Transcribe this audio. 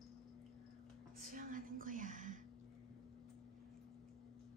수영하는 거야.